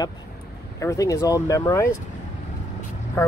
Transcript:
Everything is all memorized.